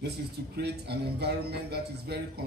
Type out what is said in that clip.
This is to create an environment that is very